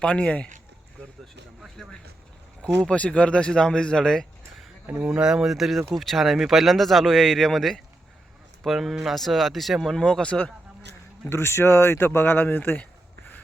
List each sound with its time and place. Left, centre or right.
0.0 s speech: centre
1.8 s speech: centre
4.9 s speech: right
5.2 s speech: centre
11.3 s speech: left